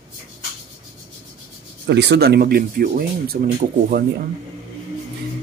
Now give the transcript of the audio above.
Kalisod ani maglimpyo eh. Sa maning kukuha ni ang.